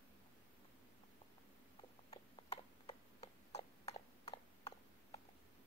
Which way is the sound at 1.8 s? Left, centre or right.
Left.